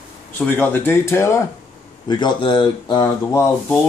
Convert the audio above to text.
So we got the detailer, we got the wild bull.